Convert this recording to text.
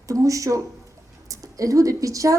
Тому що люди під час